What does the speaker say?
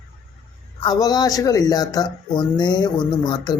അവകാശികളില്ലാത്ത ഒന്നേ ഒന്ന് മാത്രമേ.